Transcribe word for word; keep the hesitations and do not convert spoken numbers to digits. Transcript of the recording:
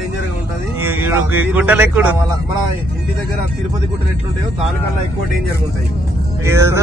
Danger గా ఉంటది. ఈ- ఈ గుట్టలు ఎక్కుడు. మన- మన ఇంటి దగ్గర తిరుపతి గుట్టలు ఎట్లుంటాయో దానికన్నా ఎక్కువ డేంజర్ గా ఉంటాయి. ఏదో.